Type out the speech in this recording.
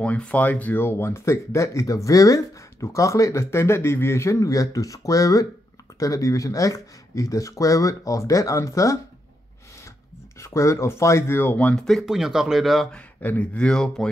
0.5016. That is the variance. To calculate the standard deviation, we have to square root. Standard deviation x is the square root of that answer. Square root of 5016. Put in your calculator, and it's 0.